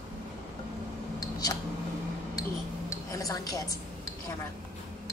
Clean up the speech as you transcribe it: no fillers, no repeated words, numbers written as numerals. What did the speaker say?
E. Amazon Kids. Camera.